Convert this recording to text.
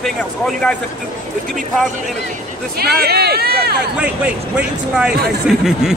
Else. All you guys have to do is give me positive energy. This is not, guys, wait, wait, wait until I say.